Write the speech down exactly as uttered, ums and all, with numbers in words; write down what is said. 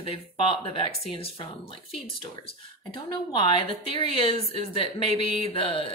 They've bought the vaccines from like feed stores. I don't know why. The theory is, is that maybe the